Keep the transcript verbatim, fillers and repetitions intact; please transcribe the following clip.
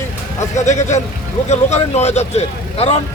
আজকে দেখেছেন লোকে লোকারণ্য হয়ে যাচ্ছে, কারণ।